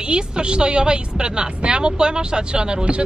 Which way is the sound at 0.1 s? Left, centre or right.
Right.